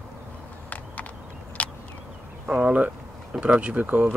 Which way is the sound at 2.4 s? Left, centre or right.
Right.